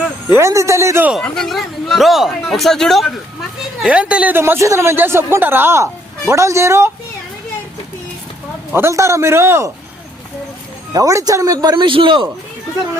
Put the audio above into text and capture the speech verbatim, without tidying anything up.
ఏంది తెలీదు బ్రో? ఒకసారి చూడు, ఏం తెలీదు? మసీదులు మేము చేసి ఒప్పుకుంటారా? గొడవలు చేయరు, వదులుతారా మీరు? ఎవడిచ్చారు మీకు పర్మిషన్లు?